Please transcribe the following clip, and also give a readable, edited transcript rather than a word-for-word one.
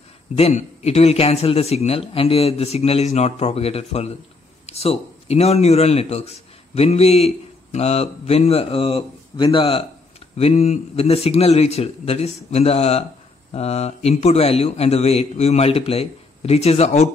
then it will cancel the signal and the signal is not propagated further. So in our neural networks, when the signal reached, that is when the input value and the weight we multiply reaches the